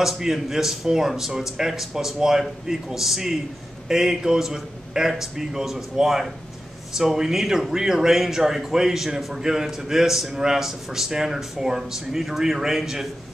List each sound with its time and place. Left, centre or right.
0.0 s speech: centre